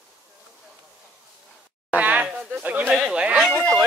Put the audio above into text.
นะยิ้มไม่สวย